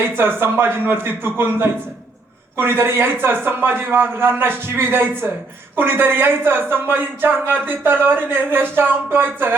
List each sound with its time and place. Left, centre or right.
0.2 s speech: right